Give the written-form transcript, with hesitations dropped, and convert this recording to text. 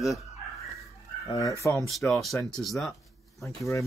The Farmstar sent us that. Thank you very much.